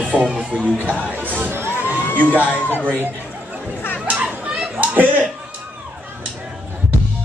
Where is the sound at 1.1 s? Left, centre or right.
Right.